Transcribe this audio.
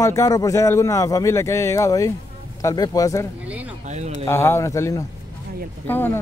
Al carro por si hay alguna familia que haya llegado ahí. Tal vez pueda ser. Ajá, ¿dónde está Lino? Ah, bueno.